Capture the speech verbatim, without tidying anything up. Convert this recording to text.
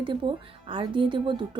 দেবো। আর দিয়ে দেবো দুটো।